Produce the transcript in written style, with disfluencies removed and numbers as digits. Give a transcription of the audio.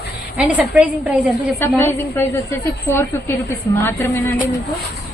And surprising price ఎంత చెప్తున్నారు? Surprising price వచ్చేసి ₹450 మాత్రమేనండి మీకు.